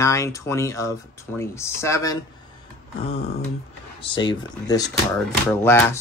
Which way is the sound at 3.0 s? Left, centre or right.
Centre.